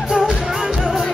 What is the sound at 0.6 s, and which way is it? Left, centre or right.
Music, centre.